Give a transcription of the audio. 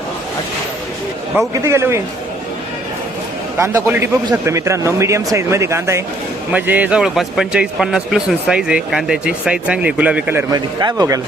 भाऊ, किती गेले होईल कांदा? क्वालिटी बघू शकता मित्रांनो, मीडियम साईजमध्ये कांदा आहे, म्हणजे जवळपास 45-50 प्लस साईज आहे कांद्याची. साईज चांगली आहे गुलाबी कलरमध्ये. काय भाव गेला?